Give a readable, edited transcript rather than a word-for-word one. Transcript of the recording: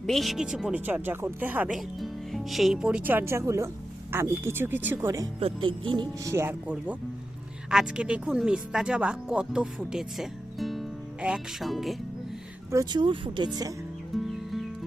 বেশ কিছু পরিচর্যা করতে হবে। সেই পরিচর্যাগুলো আমি কিছু কিছু করে প্রত্যেক দিনই শেয়ার করব। আজকে দেখুন মেস্তা জবা কত ফুটেছে একসঙ্গে, প্রচুর ফুটেছে।